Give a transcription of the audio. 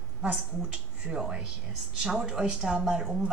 Was gut für euch ist. Schaut euch da mal um.